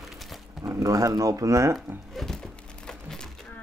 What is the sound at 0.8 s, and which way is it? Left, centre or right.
Speech, right.